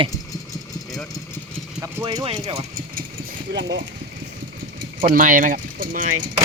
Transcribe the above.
ในรถ กับถ้วยด้วยยังไงวะ อยู่หลังเบาะ ต้นไม้ไหมครับ ต้นไม้